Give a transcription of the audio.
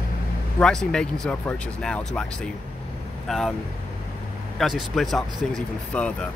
We're actually making some approaches now to actually split up things even further.